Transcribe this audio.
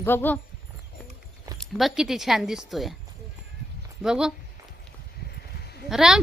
बघू, बघ किती छान दिसतोय. बघू राम.